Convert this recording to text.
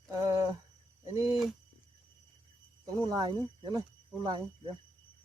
ไอ้นี่ ตรงนู้นลายนี่เห็นไหมนู่นลายเดี๋ยว